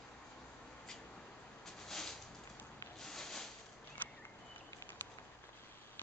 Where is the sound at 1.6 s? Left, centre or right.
Centre.